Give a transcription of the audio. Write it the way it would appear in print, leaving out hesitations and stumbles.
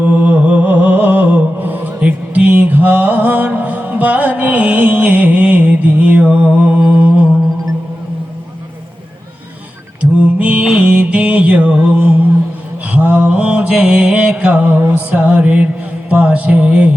একটি ঘর বানিয়ে দিও। তুমি দিও হাউজে কাউসারের পাশে।